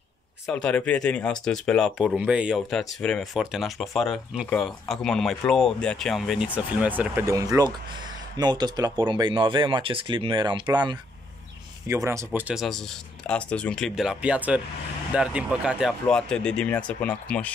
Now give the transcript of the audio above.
Salutare, prieteni, astăzi pe la Porumbei, ia uitați, vreme foarte nașpa afară, nu că acum nu mai plouă, de aceea am venit să filmez repede un vlog. Noutăți pe la Porumbei nu avem, acest clip nu era în plan. Eu vreau să postez astăzi un clip de la piață, dar din păcate a plouat de dimineață până acum.